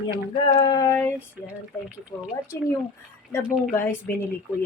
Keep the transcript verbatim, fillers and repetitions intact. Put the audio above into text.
Yum guys. Yan, thank you for watching. Yung labong guys, binili ko.